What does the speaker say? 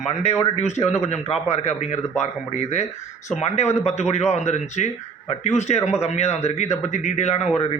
மண்டேவோட Tuesday வந்து கொஞ்சம் ட்ராப்பாக இருக்குது அப்படிங்கிறது பார்க்க முடியுது. ஸோ மண்டே வந்து 10 கோடி ரூபா வந்துருந்துச்சு. பட் டியூஸ்டே ரொம்ப கம்மியாக தான் வந்திருக்கு. இதை பற்றி டீட்டெயிலான ஒரு